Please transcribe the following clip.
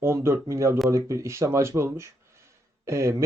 14 milyar dolarlık bir işlem hacmi olmuş.